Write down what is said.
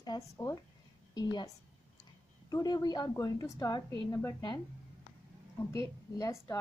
S और ES। Today we are going to start page number 10। Okay, let's start.